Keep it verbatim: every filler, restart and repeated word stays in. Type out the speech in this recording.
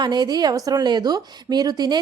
అనేది అవసరం లేదు. మీరు తినే.